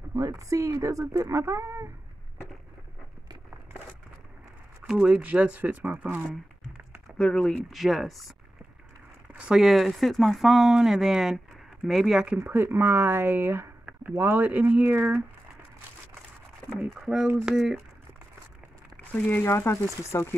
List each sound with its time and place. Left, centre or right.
0.1 s speech: right
4.8 s speech: centre
5.2 s speech: right
7.2 s speech: centre
7.7 s speech: centre
9.6 s speech: centre
12.6 s speech: right
16.9 s speech: centre
18.9 s a sound: left
19.4 s speech: left